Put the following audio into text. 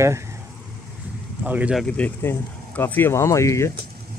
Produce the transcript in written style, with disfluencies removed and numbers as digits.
आगे जाके देखते हैं, काफ़ी आवाम आई हुई है।